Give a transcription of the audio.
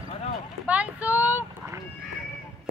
बंसू।